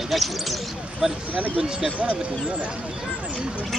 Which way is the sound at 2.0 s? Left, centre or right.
Right.